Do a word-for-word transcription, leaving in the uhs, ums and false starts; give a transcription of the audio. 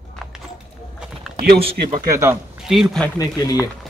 ये उसके बाकायदा तीर फेंकने के लिए।